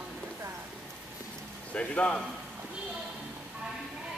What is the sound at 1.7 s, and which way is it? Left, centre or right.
Speech, left.